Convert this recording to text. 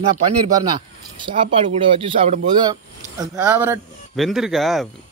நான் பன்னீர் பாருண்ணா, சாப்பாடு கூட வச்சு சாப்பிடும்போது அது ஃபேவரட். வெந்திருக்கா?